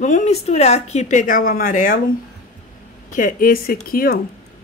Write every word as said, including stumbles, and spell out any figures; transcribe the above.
Vamos misturar aqui, pegar o amarelo, que é esse aqui, ó.